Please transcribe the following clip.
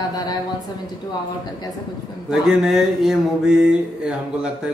याद आ रहा है, 172 आवर करके ऐसा कुछ फिल्म था। लेकिन ये मूवी हमको लगता है।